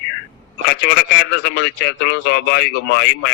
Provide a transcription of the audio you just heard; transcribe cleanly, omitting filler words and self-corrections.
കച്ചവടക്കാരനെ സംബന്ധിച്ചിടത്തോളം സ്വാഭാവികമായും.